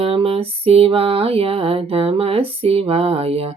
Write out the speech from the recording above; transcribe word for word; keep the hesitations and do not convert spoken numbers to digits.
నమః శివాయ నమః శివాయ.